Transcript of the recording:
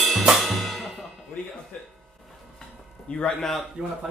What do you got? You writing out? You want to play?